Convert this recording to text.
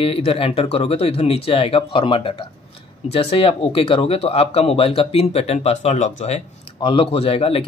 इधर एंटर करोगे तो इधर नीचे आएगा फॉर्मेट डाटा। जैसे ही आप ओके करोगे तो आपका मोबाइल का pin pattern password lock जो है अनलॉक हो जाएगा। लेकिन।